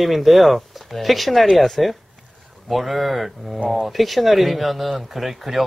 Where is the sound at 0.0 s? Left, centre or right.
Centre.